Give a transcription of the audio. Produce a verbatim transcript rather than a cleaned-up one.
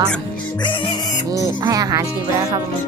นี่ให้อาหารกินไปแล้วครับ